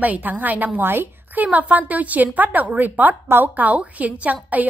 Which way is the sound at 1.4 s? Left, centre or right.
Right.